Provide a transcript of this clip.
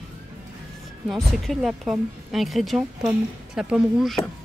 Non, c'est que de la pomme. Ingrédient pomme. C'est la pomme rouge.